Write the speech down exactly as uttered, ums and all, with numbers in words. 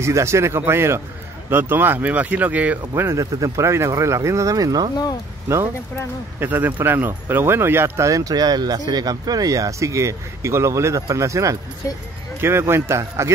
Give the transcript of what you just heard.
Felicitaciones, compañero. Don Tomás, me imagino que, bueno, en esta temporada viene a correr la rienda también, ¿no? No, ¿No? Esta temporada no. Esta temporada no. Pero bueno, ya está dentro ya de la sí. Serie de Campeones ya, así que, y con los boletos para el Nacional. Sí. ¿Qué me cuenta? ¿A qué